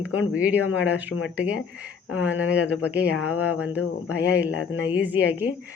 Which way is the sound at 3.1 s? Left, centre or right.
Left.